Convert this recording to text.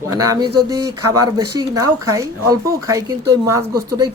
মানে আমি যদি খাবার বেশি নাও খাই, অল্পও খাই, কিন্তু ওই মাছ গোস্তটাই।